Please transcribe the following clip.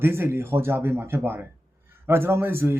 သေးစိတ်လေးဟောကြားပေးမှာဖြစ်ပါတယ်။အဲ့တော့ကျွန်တော်မိတ်ဆွေ။